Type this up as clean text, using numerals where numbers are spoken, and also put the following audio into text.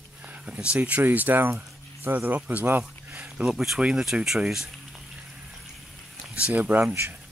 I can see trees down further up as well. They look between the two trees. You can see a branch.